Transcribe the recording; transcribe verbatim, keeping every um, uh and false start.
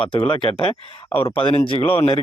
பத்து கிலோ கேட்டேன். அவர் பதினஞ்சு கிலோ நெருக்கி.